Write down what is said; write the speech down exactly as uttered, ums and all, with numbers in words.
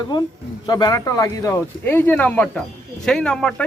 দেখুন, সব ব্যানারটা লাগিয়ে দেওয়া হচ্ছে। এই যে নাম্বারটা, সেই নাম্বারটাই।